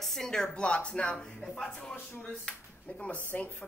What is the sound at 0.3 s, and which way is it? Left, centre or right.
Speech, centre.